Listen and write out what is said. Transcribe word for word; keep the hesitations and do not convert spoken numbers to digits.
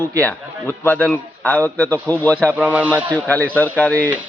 ક્યાં ઉત્પાદન આ વખતે તો ખૂબ ઓછા પ્રમાણમાં થયું. ખાલી સરકારી.